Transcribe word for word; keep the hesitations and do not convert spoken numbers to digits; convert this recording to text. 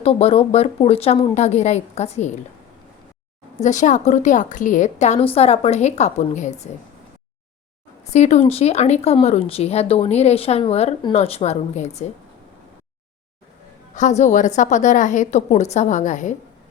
तो बरोबर पुढच्या मुंढा घेरा इतकाच येईल. जशी आकृती आखली आहे त्यानुसार आपण हे कापून घ्यायचे. सीट उंची आणि कमर उंची ह्या दोन्ही रेषांवर नॉच मारून घ्यायचे. हा जो वरचा पदर आहे तो पुढचा भाग आहे.